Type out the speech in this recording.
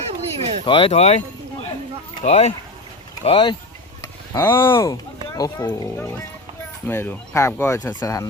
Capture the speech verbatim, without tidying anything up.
ถอยถอย ถอย ถอย เอาโอ้โห ไม่รู้ภาพก็สถาน